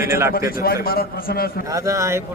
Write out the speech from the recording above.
लागते. शिवाजी महाराज प्रसन्न. आज आहे.